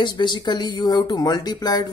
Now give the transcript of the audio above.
Basically you have to multiply it.